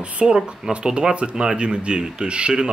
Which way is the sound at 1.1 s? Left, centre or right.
Right.